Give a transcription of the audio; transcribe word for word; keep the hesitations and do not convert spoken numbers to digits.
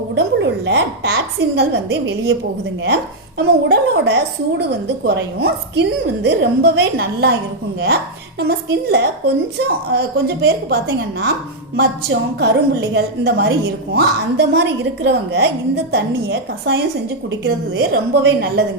உடம்புல உள்ள டாக்ஸின்கள் வந்து வெளியே போகுதுங்க. நம்ம உடலோட சூடு வந்து குறையும். ஸ்கின் வந்து ரொம்பவே நல்லா இருக்குங்க. நம்ம ஸ்கின்ல கொஞ்சம் கொஞ்சம் பேருக்கு பார்த்தீங்கன்னா மச்சம், கரும்புள்ளிகள் இந்த மாதிரி இருக்கும். அந்த மாதிரி இருக்கிறவங்க இந்த தண்ணியை கஷாயம் செஞ்சு குடிக்கிறது ரொம்பவே நல்லதுங்க.